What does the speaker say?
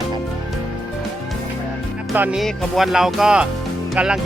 ครับตอนนี้ขบวนเราก็กำลัง